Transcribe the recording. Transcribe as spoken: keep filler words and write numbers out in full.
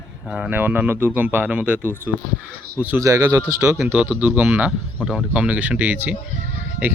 মানে অন্যান্য দুর্গম পাহাড়ের মধ্যে এত উঁচু উঁচু জায়গা যথেষ্ট, কিন্তু অত দুর্গম না, মোটামুটি কমিউনিকেশনটা ইজি।